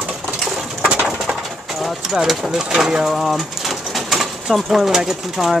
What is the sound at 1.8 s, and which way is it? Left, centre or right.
Speech, centre.